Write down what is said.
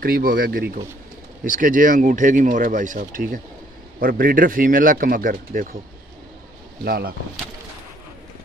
करीब हो गया गिरी को। इसके जे अंगूठे की मोहर है भाई साहब, ठीक है। और ब्रीडर फीमेल है कमगर, देखो लाल आँखों।